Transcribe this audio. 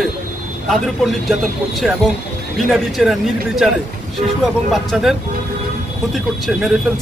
তাদের উপর নির্যাতন করছে এবং বিনা বিচারে নির্বিচারে শিশু এবং বাচ্চাদের ক্ষতি করছে, মেরে ফেলছে।